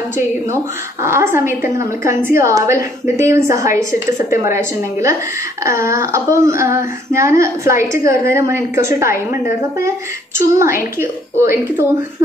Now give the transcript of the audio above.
ചെയ്യുന്നു ആ സമയത്ത് തന്നെ നമ്മൾ കൺസീവ് ആവലുണ്ട്, ദൈവം സഹായിച്ചിട്ട് സത്യം പറയാച്ചിട്ടുണ്ടെങ്കിൽ. അപ്പം ഞാൻ ഫ്ലൈറ്റ് കയറുന്നതിന് മുന്നേ എനിക്ക് കുറച്ച് ടൈം ഉണ്ടായിരുന്നു. അപ്പോൾ ഞാൻ ചുമ്മാ എനിക്ക് തോന്നുന്നു.